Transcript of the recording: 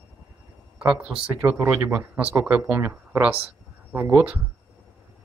Кактус цветет вроде бы, насколько я помню, раз в год.